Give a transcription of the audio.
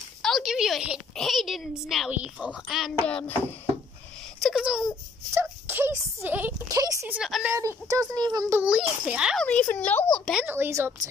I'll give you a hint. Hayden's now evil, and took us all. Casey's not, and he doesn't even believe me. I don't even know what Bentley's up to.